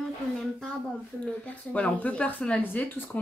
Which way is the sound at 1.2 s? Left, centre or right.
Centre.